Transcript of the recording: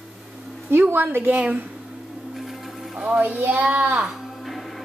You won the game. Oh, yeah.